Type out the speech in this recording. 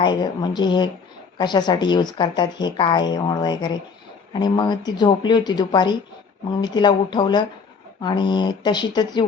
म्हणजे हे कशासाठी यूज करतात, हे काय आहे वगैरे. आणि मग ती झोपली होती दुपारी, मग मी तिला उठवलं आणि तशी तर ती.